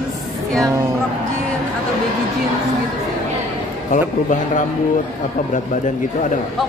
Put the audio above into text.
Yang rok jeans atau baggy jeans gitu sih. Kalau perubahan rambut, apa berat badan gitu ada nggak? Oh.